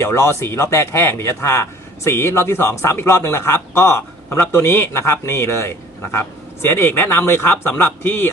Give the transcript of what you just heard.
ดี๋ยวรอสีรอบแรกแห้งเดี๋ยวจะทาสีรอบที่ 2 ซ้ำอีกรอบหนึ่งนะครับ ก็สำหรับตัวนี้นะครับนี่เลยนะครับเสียเอกแนะนำเลยครับสำหรับที่